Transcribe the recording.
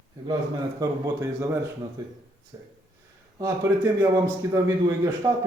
Якраз в мене така робота є завершена, то й це. А перед тим я вам скидав відео, як я штапель.